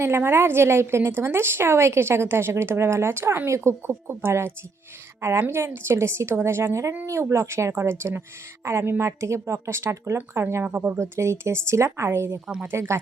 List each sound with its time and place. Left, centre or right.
0.0 s a woman's voice: right
10.6 s a woman's voice: right
10.9 s a woman's voice: right